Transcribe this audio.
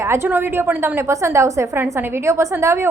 આજનો વિડીયો પણ તમને પસંદ આવશે ફ્રેન્ડ્સ, અને વિડીયો પસંદ આવ્યો.